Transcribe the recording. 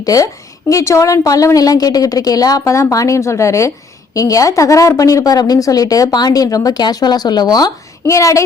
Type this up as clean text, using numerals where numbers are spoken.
இங்கே சோழன் பல்லவன் எல்லாம் கேட்டுக்கிட்டு இருக்கையில அப்பதான் பாண்டியன் சொல்றாரு, எங்கேயாவது தகராறு பண்ணியிருப்பார் அப்படின்னு சொல்லிட்டு பாண்டியன் ரொம்ப கேஷுவலா சொல்லவும் இங்கே நடை.